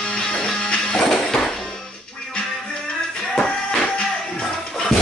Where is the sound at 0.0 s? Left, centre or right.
Centre.